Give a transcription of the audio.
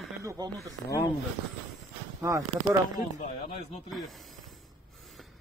Люк вовнутрь. А, который открыт? Да, и она изнутри.